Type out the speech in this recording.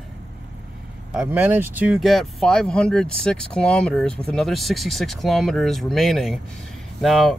I've managed to get 506 kilometers with another 66 kilometers remaining. Now,